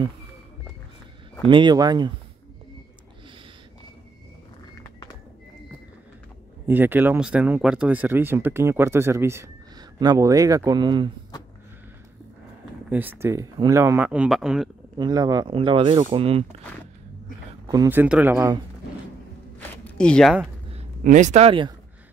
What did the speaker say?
Medio baño. Y de aquí lado vamos a tener un cuarto de servicio, un pequeño cuarto de servicio. Una bodega con un lavadero con un centro de lavado. Y ya, en esta área.